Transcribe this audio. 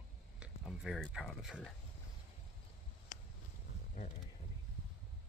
I'm very proud of her. All right, honey.